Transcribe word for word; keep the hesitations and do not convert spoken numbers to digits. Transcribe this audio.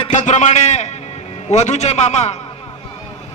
त्याचप्रमाणे वधूचे मामा.